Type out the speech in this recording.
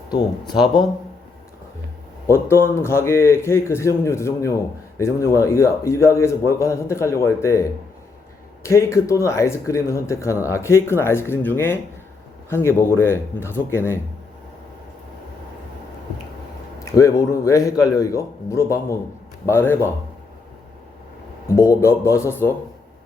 또 4번 어떤 가게에 케이크 세 종류, 두 종류, 네 종류가 이 가게에서 뭐 할까 하나 선택하려고 할 때 케이크 또는 아이스크림을 선택하는, 아, 케이크나 아이스크림 중에 한 개 먹으래. 그럼 다섯 개네. 왜 헷갈려 이거? 물어봐. 한번 말해봐. 뭐 몇 썼어?